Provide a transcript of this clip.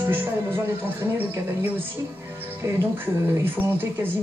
Le cheval a besoin d'être entraîné, le cavalier aussi. Et donc il faut monter quasiment.